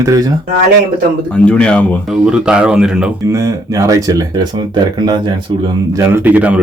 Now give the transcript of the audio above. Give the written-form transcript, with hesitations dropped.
എത്ര ചോദിച്ചാ? 4:59. 5 മണിയാകാൻ പോകും. ഊബർ താഴെ വന്നിട്ടുണ്ടാവും. ഇന്ന് ഞായറാഴ്ച അല്ലേ, ചില സമയത്ത് തിരക്കുണ്ടാകാൻ ചാൻസ് കൂടുതലാണ്. ജനറൽ ടിക്കറ്റ് നമ്മൾ.